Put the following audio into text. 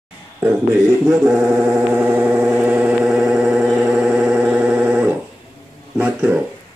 Oh my God. Makro.